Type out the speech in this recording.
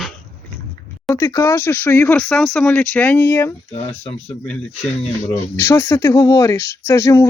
Ти кажеш, що Ігор сам самолічення? Та сам собі ліченням роблю. Що це ти говориш? Це ж йому.